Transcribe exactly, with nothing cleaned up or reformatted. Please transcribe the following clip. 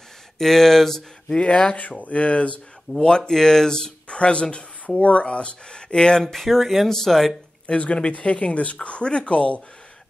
is the actual, is what is present for us. And pure insight is gonna be taking this critical